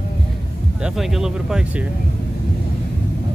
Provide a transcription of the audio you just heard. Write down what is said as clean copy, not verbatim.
Definitely get a little bit of bikes here.